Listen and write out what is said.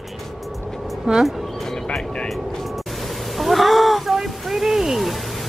Huh? And the back gate. Oh, that's so pretty.